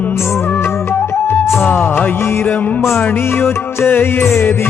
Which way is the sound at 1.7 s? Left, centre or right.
Left.